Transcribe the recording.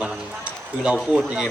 มันคือเราพูดยังไง